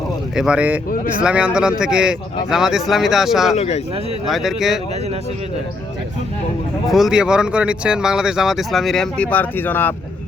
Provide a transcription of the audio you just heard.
এবারে ইসলামী আন্দোলন থেকে জামাত ইসলামীতে আসা ভাইদেরকে ফুল দিয়ে বরণ করে নিচ্ছেন বাংলাদেশ জামায়াতে ইসলামীর এমপি প্রার্থী জনাব।